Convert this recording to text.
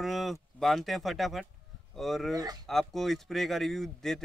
और बांधते हैं फटाफट और आपको स्प्रे का रिव्यू देते।